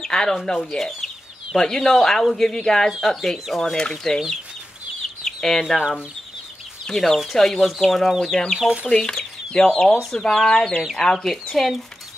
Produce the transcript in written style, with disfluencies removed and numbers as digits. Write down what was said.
I don't know yet. But you know, I will give you guys updates on everything. And, you know, tell you what's going on with them. Hopefully, they'll all survive and I'll get 10.